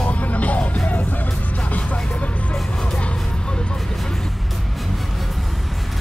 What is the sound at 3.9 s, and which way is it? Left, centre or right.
Vehicle, centre.